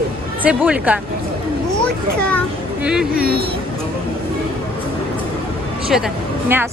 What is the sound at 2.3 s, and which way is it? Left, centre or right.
Speech, centre.